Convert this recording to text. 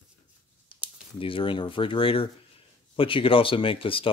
These are in the refrigerator, but you could also make this stuff.